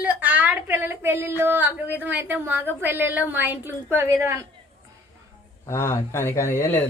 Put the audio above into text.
ఆడపిల్లల పెళ్ళిళ్ళు ఒక విధం అయితే మగ పెళ్ళిళ్ళు మా ఇంట్లో ఇంకో విధం. కానీ ఏం లేదు.